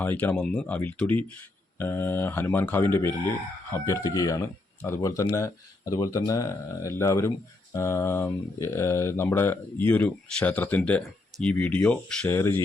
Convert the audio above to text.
സഹായിക്കണമെന്ന് അവിൽത്തൊടി ഹനുമാൻ കാവിന്റെ പേരിൽ അഭ്യർത്ഥിക്കുകയാണ്. അതുപോലെ തന്നെ എല്ലാവരും നമ്മുടെ ഈ ഒരു ക്ഷേത്രത്തിന്റെ ഈ വീഡിയോ ഷെയർ ചെയ്യുക.